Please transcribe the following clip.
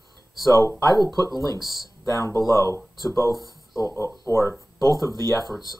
So I will put links down below to both or both of the efforts.